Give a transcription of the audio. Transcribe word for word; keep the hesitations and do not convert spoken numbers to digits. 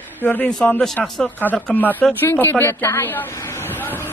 Bu yerda insonni shaxsiy qadr-qimmati Chunki bu yerda toptalayotgani yo'q. Ayol.